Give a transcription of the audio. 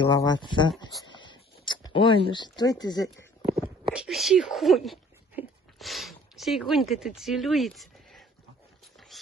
Целоваться. Ой, ну что это за... Сихонь. Сихонька тут целуется.